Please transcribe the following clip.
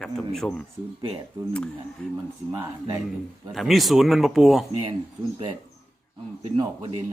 ครับท่านผู้ชม 08 ตัวหนึ่งอันที่มันสิมาได้ ถ้ามีศูนย์มันบ่ปู แม่น 08 มันเป็นนอกประเด็น